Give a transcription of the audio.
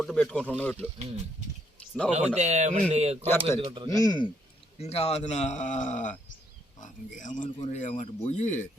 పెట్టుకుంటున్నావు ఇట్లు నవ్వకుండా. నవ్వుతే మళ్ళీ కోపం తెచ్చుకుంటారు. ఇంకా అతను పాపం ఏమనుకున్నాడు ఏమంటే పోయి.